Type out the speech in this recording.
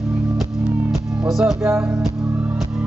What's up, guys?